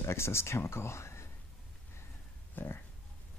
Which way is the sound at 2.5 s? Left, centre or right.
Left.